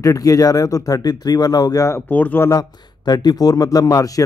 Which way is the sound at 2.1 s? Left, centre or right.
Left.